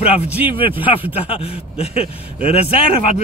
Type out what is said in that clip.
Prawdziwy, prawda, rezerwat.